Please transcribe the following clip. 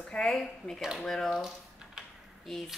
Okay, make it a little easier.